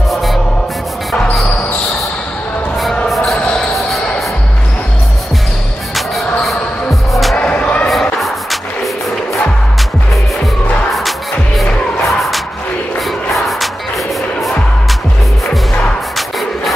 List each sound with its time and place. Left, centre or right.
0.1 s music: centre
5.9 s music: centre
7.3 s music: left
7.9 s music: centre
10.9 s music: centre
16.2 s music: centre